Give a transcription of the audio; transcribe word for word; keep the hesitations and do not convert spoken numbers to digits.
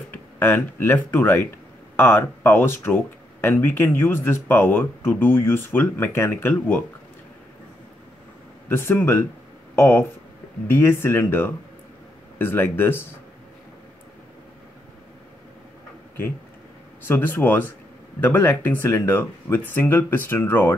And left to right are power stroke, and we can use this power to do useful mechanical work. The symbol of D A cylinder is like this. Okay, so this was double acting cylinder with single piston rod.